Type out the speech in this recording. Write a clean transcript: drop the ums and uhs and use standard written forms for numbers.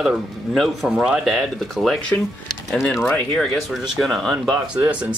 Another note from Rod to add to the collection. And then right here, I guess we're just going to unbox this and